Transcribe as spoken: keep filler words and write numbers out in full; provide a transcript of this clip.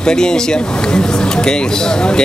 Experiencia que es que